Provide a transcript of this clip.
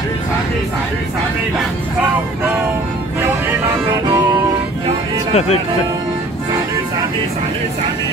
(no speech)